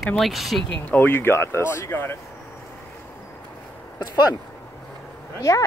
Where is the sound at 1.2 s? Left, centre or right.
Left.